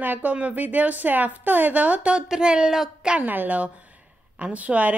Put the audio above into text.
Ακόμα βίντεο σε αυτό εδώ το τρελό κανάλο. Αν σου αρέσει